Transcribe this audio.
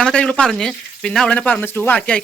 എന്നൊക്കെ ഇവള് പറഞ്ഞ് പിന്നെ അവളെന്നെ പറഞ്ഞ് സ്റ്റൂ ബാക്കിയായി.